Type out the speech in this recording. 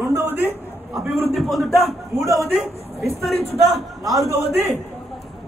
రెండవది అభివృద్ధి పొందుట, మూడవది విస్తరించుట, నాలుగవది.